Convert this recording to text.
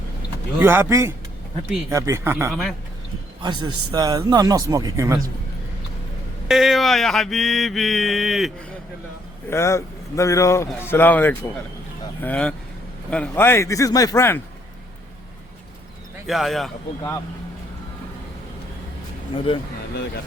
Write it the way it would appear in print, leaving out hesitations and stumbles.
You happy? Happy. Happy. You เอาไหม What's this? No, no smoking. No smoking. ايوه يا حبيبي يا نبيلو، السلام عليكم. Hi, this is my friend. Yeah. ขอบคุณครับ നല്ലത്.